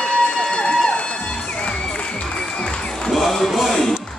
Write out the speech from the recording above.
One point.